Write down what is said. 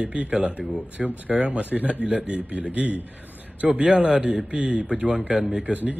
DAP kalah teruk. Sekarang masih nak jilat DAP lagi. So biarlah DAP perjuangkan mereka sendiri.